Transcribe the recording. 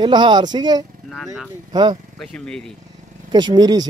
ایہہ لوہار سیگے؟ نہ، نہ۔ ہاں۔ کشمیری۔ کشمیری سی۔